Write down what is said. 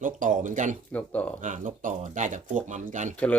นกต่อเหมือนกัน นกต่อ นกต่อได้จากพวกมาเหมือนกัน เฉล